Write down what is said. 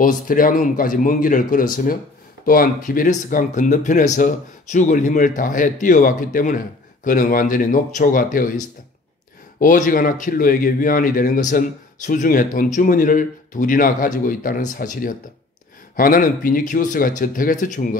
오스트리아눔까지 먼 길을 걸었으며 또한 티베리스 강 건너편에서 죽을 힘을 다해 뛰어왔기 때문에 그는 완전히 녹초가 되어 있었다. 오직 하나 킬로에게 위안이 되는 것은 수중에 돈주머니를 둘이나 가지고 있다는 사실이었다. 하나는 비니키우스가 저택에서 준 것.